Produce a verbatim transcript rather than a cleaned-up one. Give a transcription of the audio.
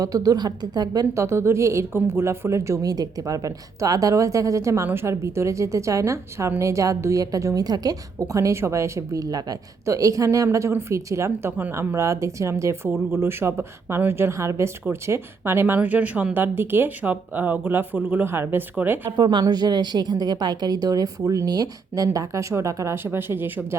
যত দূর হাঁটতে থাকবেন তত দূরই এরকম গোলাপ ফুলের জমি দেখতে পারবেন। তো আদারওয়াইজ দেখা যাচ্ছে মানুষ আর ভিতরে যেতে চায় না, সামনে যা দুই একটা জমি থাকে ওখানেই সবাই এসে ভিড় লাগায়। তো এখানে আমরা যখন ফিরছিলাম তখন আমরা দেখছিলাম যে ফুলগুলো সব মানুষজন হারভেস্ট করছে, মানে মানুষজন সন্ধ্যার দিকে সব গোলাপ ফুলগুলো হারভেস্ট করে, তারপর মানুষজন এসে এখান থেকে পাইকারি দরে ফুল নিয়ে দেন ঢাকা সহ ঢাকার আশেপাশে যেসব।